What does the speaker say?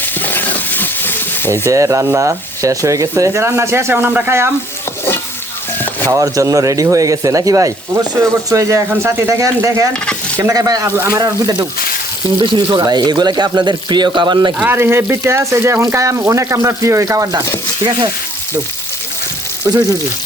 এই যে রান্না শেষ হয়ে গেছে। এই যে রান্না শেষ, এখন আমরা খাইয়াম। খাওয়ার জন্য রেডি হয়ে গেছে নাকি ভাই? অবশ্যই অবশ্যই। এই যে এখন সাথে দেখেন দেখেন কেমন খাই ভাই। আমার আর দুইটা দেও, তুমি বেশি নিছো। ভাই, এগুলা কি আপনাদের প্রিয় খাবার নাকি? আরে হেভি টেস্ট। এই যে এখন খাইয়াম, অনেক আমরা প্রিয় এই খাবারটা, ঠিক আছে? দেও, বুঝছি বুঝছি।